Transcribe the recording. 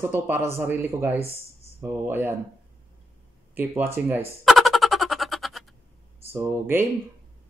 Ko to para sa sarili ko, guys. So ayan. Keep watching, guys. So game.